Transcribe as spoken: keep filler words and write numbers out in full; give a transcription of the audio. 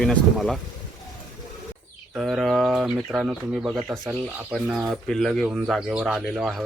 तुम्हाला. तर अ, मित्रांनो, तुम्ही बघत असाल, आपण अ, पिल्लं घेऊन जागेवर आलेलो आहोत.